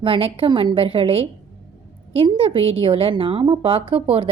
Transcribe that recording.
வணக்கம் அன்பர்களே, இந்த வீடியோவில் நாம் பார்க்க போகிறது.